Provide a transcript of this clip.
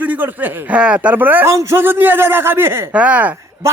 চুরি করছে। হ্যাঁ, তারপরে? সংসদ নিয়ে যা দেখাবি। হ্যাঁ।